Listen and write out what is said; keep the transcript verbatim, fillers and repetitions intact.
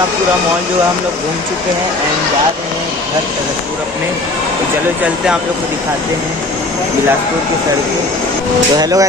पूरा मॉल जो है हम लोग घूम चुके हैं एंड जा रहे हैं घर बिलासपुर अपने। तो चलो चलते हैं, आप लोग को दिखाते हैं बिलासपुर की सड़कें। तो हेलो।